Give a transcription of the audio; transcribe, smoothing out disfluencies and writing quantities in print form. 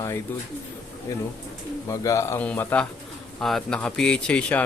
Idol. Yun oh, maga ang mata. At naka-PHA siya.